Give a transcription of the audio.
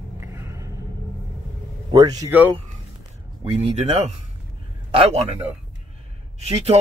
Where did she go? We need to know. I want to know. She told